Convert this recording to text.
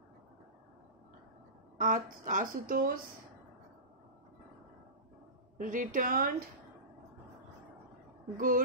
Asutosh returned good.